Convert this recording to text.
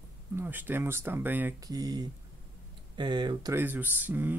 Nós temos também aqui o 3 e o 5.